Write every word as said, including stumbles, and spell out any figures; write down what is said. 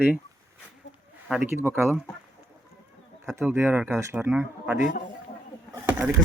Hadi. Hadi git bakalım. Katıl diğer arkadaşlarına. Hadi. Hadi kız.